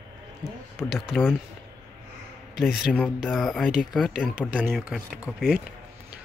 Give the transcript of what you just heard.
Put the clone. Please remove the ID card and put the new card. Copy it.